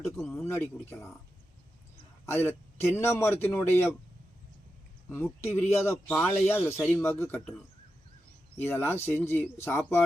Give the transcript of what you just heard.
முன்னாடி குடிக்கலாம். அதில் தென்னை மரத்தினுடைய முட்டி விரியாத பாலையை அதில் சரிபாக்கு கட்டணும். இதெல்லாம் செஞ்சு சாப்பாடு.